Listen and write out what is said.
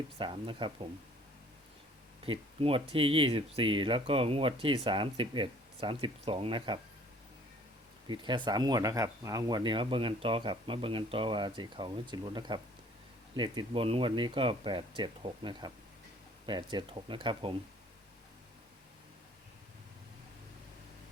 13 นะครับผม ผิดงวดที่ 24 แล้วก็งวดที่ 31 32 นะครับ ผิดแค่ 3 งวดนะครับเอางวดนี้มาเบิ่งกันต่อครับ มาเบิ่งกันต่อว่าสิเขาหรือสิหลุดนะครับ เลขติดบนงวดนี้ก็ 876 นะครับ 876 นะครับผม